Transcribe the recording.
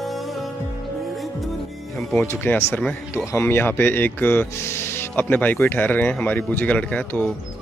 हम पहुंच चुके हैं असर में। तो हम यहाँ पे एक अपने भाई को ही ठहर रहे हैं, हमारी बूजी का लड़का है। तो।